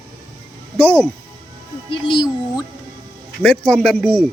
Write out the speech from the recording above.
Dome. Completely wood. Made from bamboo.